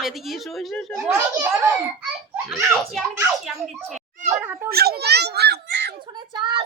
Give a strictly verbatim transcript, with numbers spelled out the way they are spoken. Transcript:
এদিকে এসো, এসো, এসো। গরম গরম। আমি দিচ্ছি, আমি দিচ্ছি, আমি দিচ্ছি। তোমার হাতেও লেগে যাবে ঝাল। পেছনে চাল।